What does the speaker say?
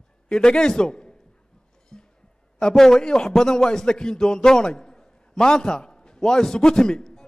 Idhegayso abowe, wax badan waa isla kiin doondoonay, maanta waa isugu timi.